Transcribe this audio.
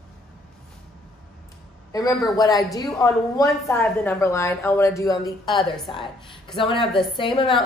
Remember, what I do on one side of the number line, I want to do on the other side, because I want to have the same amount.